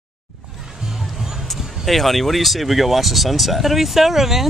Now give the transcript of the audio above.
Hey, honey, what do you say we go watch the sunset? That'll be so romantic.